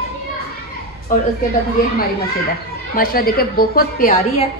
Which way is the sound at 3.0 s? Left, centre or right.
Left.